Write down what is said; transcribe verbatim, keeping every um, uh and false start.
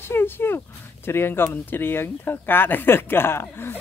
ឈៀវឈៀវច្រៀងក៏មិនច្រៀងធ្វើការតែធ្វើការ។